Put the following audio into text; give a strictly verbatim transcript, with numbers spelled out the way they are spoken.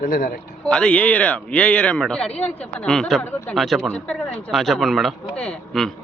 రెండున్నర హెక్టార్. అదే ఏ ఏరియా ఏ area madam? మీరు అడిగిన చెప్తాను. అందరూ ఉమ్, చెప్ప- అడగొద్దండి. ఆ, చెప్పండి. చెప్పారు కదా, నేను ఆ, చెప్పండి మేడం. ఓకే. ఉమ్.